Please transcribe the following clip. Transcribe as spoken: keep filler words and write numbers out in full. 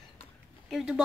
Give the